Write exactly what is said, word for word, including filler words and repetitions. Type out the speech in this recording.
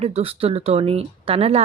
దుస్తులతోని తనలా.